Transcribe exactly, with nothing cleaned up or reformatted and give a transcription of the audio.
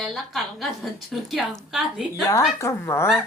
ಎಲ್ಲ ಕಲ್ಗದ ಒಂಚೂರು ಕೆಂಪ್ ಖಾಲಿ. ಯಾಕಮ್ಮ?